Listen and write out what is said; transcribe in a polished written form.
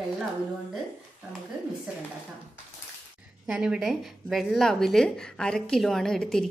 വെള്ള അവലുകൊണ്ട് നമുക്ക് മിക്സർ ഉണ്ടാക്കാം. ഞാനിവിടെ വെള്ള അവല് 1/2 കിലോ ആണ് എടുത്തിരിക്കുന്നത്.